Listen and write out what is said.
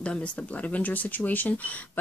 Them is the Blood Avenger situation.